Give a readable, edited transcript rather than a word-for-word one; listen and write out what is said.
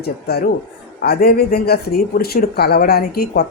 చెప్తారు. అదేవిధంగా స్త్రీ పురుషులు కలవడానికి కొత్త.